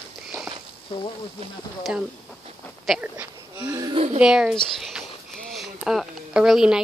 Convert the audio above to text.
So what was the methodology? Down there. There's a really nice.